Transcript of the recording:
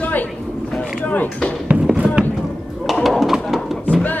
Strike, strike, strike. Spur.